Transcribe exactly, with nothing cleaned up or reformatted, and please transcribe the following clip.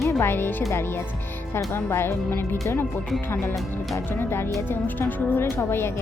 বাইরে এসে দাঁড়িয়ে আছে, তার কারণ বাইরে মানে ভিতরে না প্রচুর ঠান্ডা লাগছিল, তার জন্য দাঁড়িয়ে আছে। অনুষ্ঠান শুরু হলে সবাই একে।